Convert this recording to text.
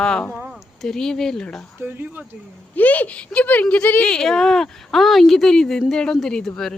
தெரியவே இல்லடா. தெளிவா தெரியும். ஏய், இங்க பாரு, இங்க தெரியுது. இங்க தெரியுது, இந்த இடம் தெரியுது பாரு.